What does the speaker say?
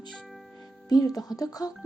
Bir daha da kalkmamış.